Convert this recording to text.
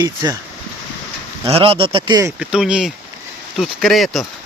Дивіться. Града такий, петунії тут вкрито.